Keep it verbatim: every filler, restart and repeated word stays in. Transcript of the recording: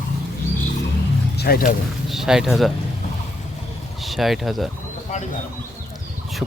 ষাট হাজার। ষাট হাজার, ষাট হাজার।